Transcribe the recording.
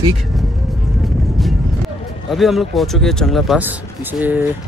ठीक। अभी हम लोग पहुंच चुके हैं चंगला पास। पीछे।